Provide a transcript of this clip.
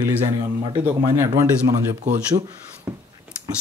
Release అయినాయి అనమాట. ఇది ఒక మైనర్ అడ్వాంటేజ్ మనం చెప్పుకోవచ్చు.